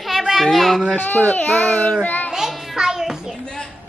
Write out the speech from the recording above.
See you on the next clip. Bye. Make fire here.